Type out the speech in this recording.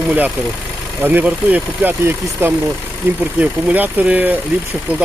Акумулятору. Не вартує купляти якісь там імпортні акумулятори, ліпше вкладати.